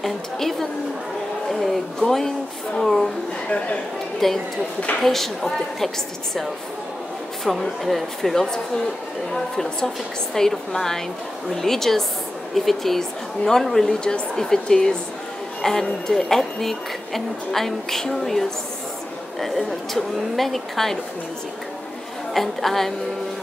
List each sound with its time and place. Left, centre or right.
0.0 s a woman's voice: centre
3.4 s speech: left
4.2 s a woman's voice: centre
7.5 s a woman's voice: centre
22.3 s a woman's voice: centre